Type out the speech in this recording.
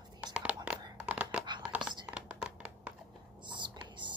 Of these, I got one for Alex too. Space.